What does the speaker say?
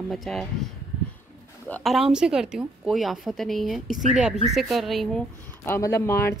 मचा है। आराम से करती हूँ, कोई आफत नहीं है, इसीलिए अभी से कर रही हूँ। मतलब मार्च।